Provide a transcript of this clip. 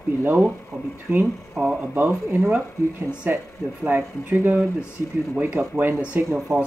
below or between or above interrupt, you can set the flag and trigger the CPU to wake up when the signal falls.